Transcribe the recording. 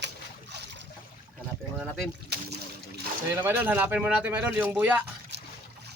Hanapin muna natin. So yun mga idol, hanapin muna natin mga idol yung buya.